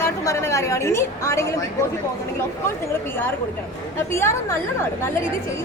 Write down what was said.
എല്ലാവർക്കും പറയുന്ന കാര്യമാണ്, ഇനി ആരെങ്കിലും ബിഗ് ബോസിൽ പോകുന്നുണ്ടെങ്കിൽ ഓഫ് കോഴ്സ് നിങ്ങൾ PR കൊടുക്കണം. PR നല്ലതാണ്, നല്ല രീതിയിൽ.